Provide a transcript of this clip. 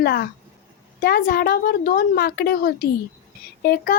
त्या झाडावर दोन माकडे होती. एका.